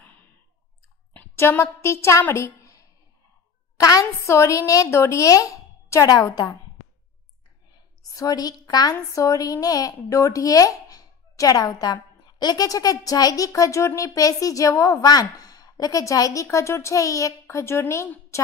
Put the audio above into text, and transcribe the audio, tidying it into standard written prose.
ચમકતી ચામડી, કાન સોરીને દોરીએ ચડાવતા, સોરી, કાન સોરીને દોઢીએ ચડાવતા. એટલે કે છે કે જાયદી ખજૂરની પેશી જેવો વાન, એટલે કે જાયદી ખજૂર છે એ એક ખજૂરની.